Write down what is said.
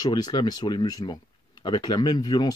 Sur l'islam et sur les musulmans, avec la même violence.